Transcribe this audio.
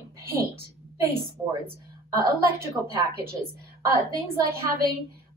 Paint, baseboards, electrical packages, things like having